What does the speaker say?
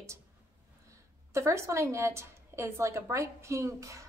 The first one I knit is like a bright pink.